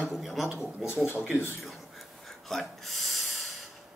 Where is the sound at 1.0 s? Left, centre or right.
Left.